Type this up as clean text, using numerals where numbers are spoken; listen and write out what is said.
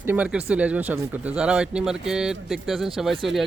Market চলে আসবেন shopping করতে। যারা হোয়াইটনি মার্কেট দেখতে আছেন সবাই চলে।